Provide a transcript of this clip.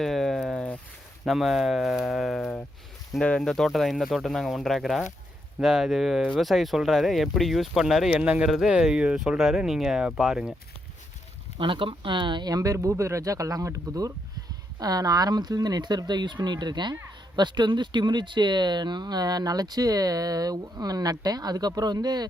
நம்ம இந்த தோட்டம் தாங்க 1.5 ஏக்கரா. இது விவசாயி சொல்கிறாரு, எப்படி யூஸ் பண்ணார் என்னங்கிறது சொல்கிறாரு, நீங்கள் பாருங்கள். வணக்கம், என் பேர் பூபதி ராஜா, கல்லாங்காட்டுப்புதூர். நான் ஆரம்பத்துலேருந்து நெட் சர்ஃப் தான் யூஸ் பண்ணிகிட்டு இருக்கேன். ஃபஸ்ட்டு வந்து ஸ்டிம்ரிச் நனைச்சி நட்டேன். அதுக்கப்புறம் வந்து.